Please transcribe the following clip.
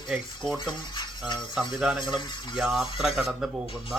എസ്കോർട്ടും സംവിധാനങ്ങളും യാത്ര കടന്നു പോകുന്ന.